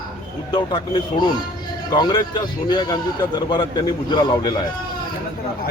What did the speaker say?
उद्धव ठाकरे सोडून काँग्रेसच्या सोनिया गांधीच्या दरबारात त्यांनी मुजरा लावलेला आहे.